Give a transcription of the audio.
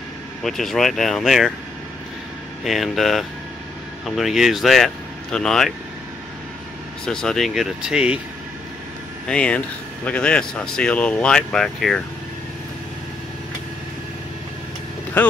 which is right down there. And I'm going to use that tonight since I didn't get a tea. And look at this, I see a little light back here.